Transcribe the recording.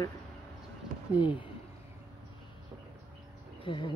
นี่